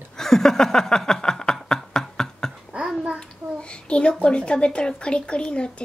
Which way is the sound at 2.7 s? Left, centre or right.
Centre.